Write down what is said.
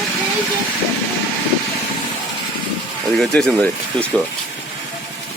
అది వచ్చేసింది, చూసుకో.